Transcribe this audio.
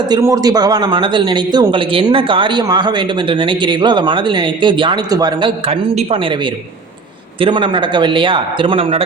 திருமூர்த்தி பகவானை மனதில் நினைத்து உங்களுக்கு என்ன காரியமாக வேண்டும் என்று நினைக்கிறீர்களோ அதை மனதில் நினைத்து தியானித்து வாருங்கள், கண்டிப்பாக நிறைவேறும். திருமணம் நடக்கவில்லையா? திருமணம்.